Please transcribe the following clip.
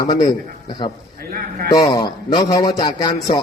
3001นะครับ ก็น้องเขามาจากการสอบ